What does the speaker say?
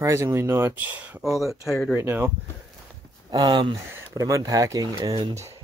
Surprisingly not all that tired right now. But I'm unpacking and